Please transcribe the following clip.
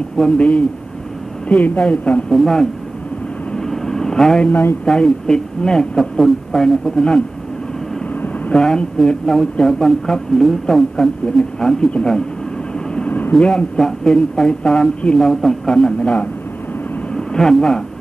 ความดี ที่ได้สั่งสมไว้ ภายในใจติดแนบกับตนไปในภพนั้น การเกิดเราจะบังคับหรือต้องการเกิดในสถานที่เช่นไร ย่อมจะเป็นไปตามที่เราต้องการนั้นไม่ได้ ท่านว่า